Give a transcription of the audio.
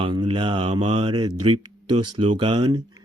বাংলা আমার দৃপ্ত স্লোগান।